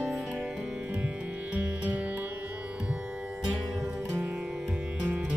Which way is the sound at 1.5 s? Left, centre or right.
Right.